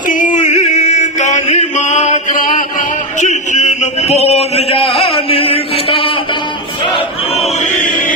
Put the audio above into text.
Ήταν η μακρά κι εκείν' πόδια ανοιχτά.